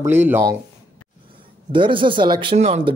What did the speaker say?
Long. There is a selection on the